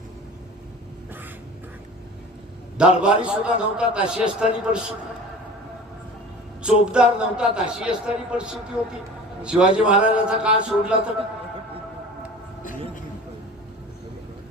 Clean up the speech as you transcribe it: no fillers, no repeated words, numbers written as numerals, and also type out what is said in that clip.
दरबारी सुद्धा नव्हता अशी असणारी परिस्थिती, चोपदार नव्हता अशी असणारी परिस्थिती होती. शिवाजी महाराजांचा काळ सोडला तर.